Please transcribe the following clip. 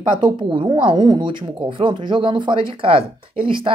Empatou por 1-1 no último confronto, jogando fora de casa. Ele está